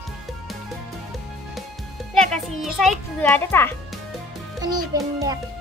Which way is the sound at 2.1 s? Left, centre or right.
Centre.